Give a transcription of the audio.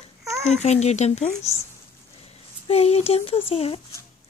Can we find your dimples? Where are your dimples at?